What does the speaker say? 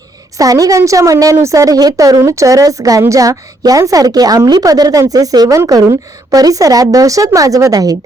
स्थानिकांच्या म्हणण्यानुसार हे तरुण चरस, गांजा यांसारखे अंमली पदार्थांचे सेवन करून परिसरात दहशत माजवत आहेत.